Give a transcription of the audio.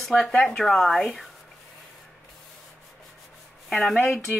Just let that dry. And I may do